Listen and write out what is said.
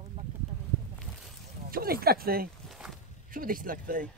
شو بدك تلكفي؟ شو بدك تلكفي؟